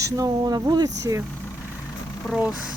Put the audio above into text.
Ну, на вулиці просто.